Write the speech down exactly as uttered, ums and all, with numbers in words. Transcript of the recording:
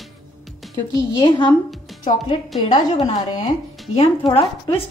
क्योंकि ये हम चॉकलेट पेड़ा जो बना रहे हैं ये हम थोड़ा ट्विस्ट।